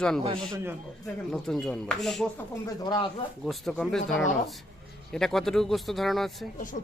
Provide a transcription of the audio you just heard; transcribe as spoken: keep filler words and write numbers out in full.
জোয়ান বয়স। নতুন জন বয়স। দেখেন, নতুন জোয়ান বয়স। এগুলো গোস্ত কম বেশ ধরা আছে। গোস্ত কম বেশ ধরানো আছে। এটা কতটুকু গোস্ত ধরানো আছে?